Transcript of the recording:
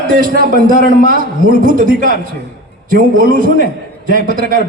દેશના બંધારણમાં મૂળભૂત અધિકાર છે. જે હું બોલું છું ને, જ્યાં પત્રકાર.